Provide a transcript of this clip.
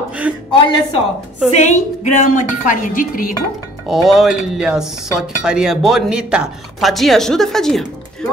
Olha só, 100 gramas de farinha de trigo. Olha só que farinha bonita. Fadinha, ajuda, Fadinha.